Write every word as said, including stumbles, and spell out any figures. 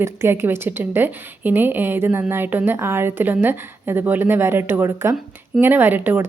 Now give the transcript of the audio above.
വൃത്തിയാക്കി വെച്ചിട്ടുണ്ട്. ഇനി ഇത് നന്നായിട്ടൊന്ന് ആഴത്തിലൊന്ന് ഇതുപോലെ ഒന്ന് വരട്ട് കൊടുക്കാം. ഇങ്ങനെ വരട്ട് കൊടു.